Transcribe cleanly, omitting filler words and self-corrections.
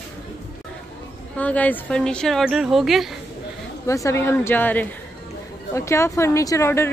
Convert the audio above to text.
हाँ guys, furniture order हो गया, बस अभी हम जा रहे हैं। और क्या फर्नीचर ऑर्डर?